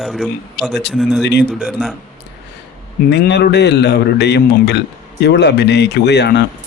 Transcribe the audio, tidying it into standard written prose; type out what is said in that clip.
എല്ലാവരും പകച്ചു നിന്നതിനെ തുടർന്ന് നിങ്ങളുടെ എല്ലാവരുടെയും മുമ്പിൽ ഇവൾ അഭിനയിക്കുകയാണ്.